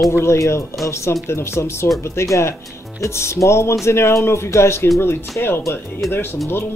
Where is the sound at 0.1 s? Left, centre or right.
Left.